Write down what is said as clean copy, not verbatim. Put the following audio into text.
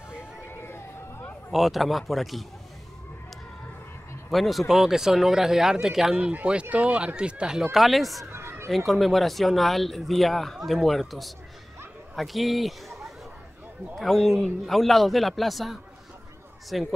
Otra más por aquí. Bueno, supongo que son obras de arte que han puesto artistas locales en conmemoración al Día de Muertos. Aquí, a un lado de la plaza, se encuentra.